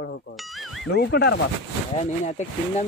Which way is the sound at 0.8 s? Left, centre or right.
Left.